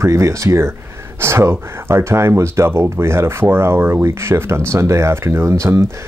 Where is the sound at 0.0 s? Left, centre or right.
Right.